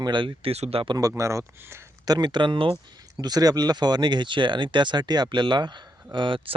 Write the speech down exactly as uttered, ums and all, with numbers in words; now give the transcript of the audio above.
मिळाली ते सुद्धा आपण बघणार आहोत. तर मित्रांनो, दुसरी आपल्याला फवारणी घ्यायची आहे आणि त्यासाठी आपल्याला.